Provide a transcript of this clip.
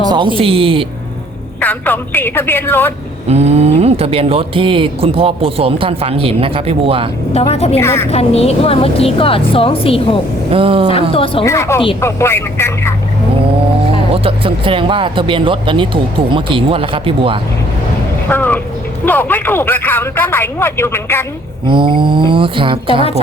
24 324ทะเบียนรถ อืมทะเบียนรถที่คุณพ่อปู่โสมท่านฝันเห็นนะครับพี่บัว แต่ว่าทะเบียนรถคันนี้งวดเมื่อกี้ก็246 เออ สามตัวสองงวดติด ออกบ่อยเหมือนกันค่ะ โอ้โอ้แสดงว่าทะเบียนรถอันนี้ถูกมากี่งวดแล้วครับพี่บัว เออบอกไม่ถูกเลยค่ะมันก็หลายงวดอยู่เหมือนกัน โอ้ครับ แต่ว่า ครับผม